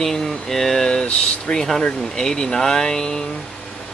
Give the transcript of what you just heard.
Is 389.